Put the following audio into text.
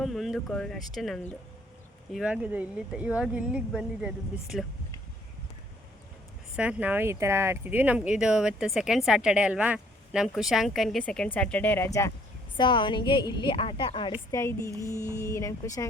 ಮುಂದಕ್ಕೆ ಹೋಗಿ ಅಷ್ಟೇ ನಮ್ಮದು. ಇವಾಗ ಇದು ಇಲ್ಲಿ, ಇವಾಗ ಇಲ್ಲಿಗೆ ಬಂದಿದೆ ಅದು ಬಿಸಿಲು. ಸರ್, ನಾವು ಈ ಥರ ಆಡ್ತಿದ್ದೀವಿ. ನಮ್ಗೆ ಇದು ಇವತ್ತು ಸೆಕೆಂಡ್ ಸ್ಯಾಟರ್ಡೆ ಅಲ್ವಾ? ನಮ್ಮ ಕುಶಾಂಕನ್ಗೆ ಸೆಕೆಂಡ್ ಸ್ಯಾಟರ್ಡೆ ರಜಾ. ಸೊ ಅವನಿಗೆ ಇಲ್ಲಿ ಆಟ ಆಡಿಸ್ತಾ ಇದ್ದೀವಿ. ನಮ್ಮ ಕುಶಾಂಕ್.